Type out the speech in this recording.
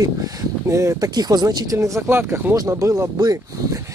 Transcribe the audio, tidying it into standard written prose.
Таких вот значительных закладках можно было бы